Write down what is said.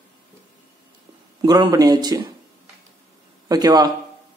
Ground பண்ணியாச்சு. ஓகேவா?